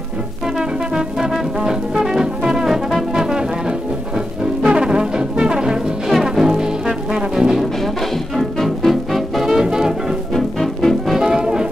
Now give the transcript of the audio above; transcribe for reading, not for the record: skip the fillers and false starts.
(no speech)